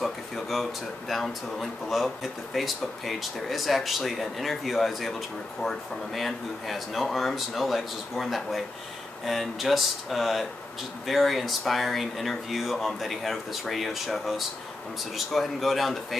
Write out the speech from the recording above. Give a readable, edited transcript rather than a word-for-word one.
If you'll go down to the link below, hit the Facebook page, there is actually an interview I was able to record from a man who has no arms, no legs, was born that way, and just very inspiring interview that he had with this radio show host. So just go ahead and go down to